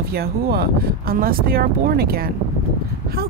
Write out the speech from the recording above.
Yahuwah unless they are born again. How